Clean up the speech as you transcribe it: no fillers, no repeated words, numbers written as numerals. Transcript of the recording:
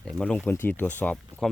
ได้มาลงพื้นที่ตรวจสอบความ